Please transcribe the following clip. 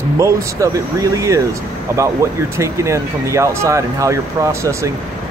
Most of it really is about what you're taking in from the outside and how you're processing.